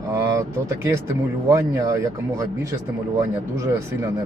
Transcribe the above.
То таке стимулювання, якомога більше стимулювання, дуже сильно.